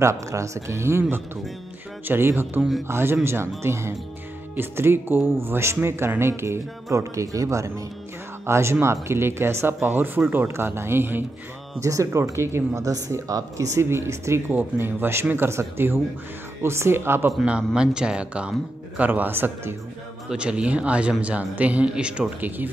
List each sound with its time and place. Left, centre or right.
0.0 s speech: right
2.0 s speech: right
4.6 s speech: right
6.9 s speech: right
8.5 s speech: right
11.8 s speech: right
13.3 s speech: right
13.7 s speech: right
17.7 s speech: centre
18.9 s speech: right
20.2 s speech: centre